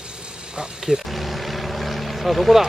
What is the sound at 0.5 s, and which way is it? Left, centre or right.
Speech, centre.